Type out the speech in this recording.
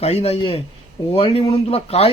काही नाहीये. ओवाळणी म्हणून तुला काय?